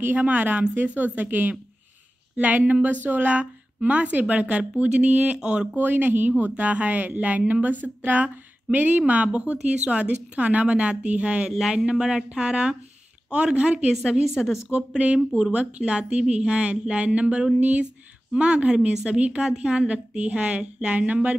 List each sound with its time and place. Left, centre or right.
0.0 s a woman's voice: right; by 5.7 s centre
5.8 s a woman's voice: right
14.2 s speech: centre
14.7 s a woman's voice: centre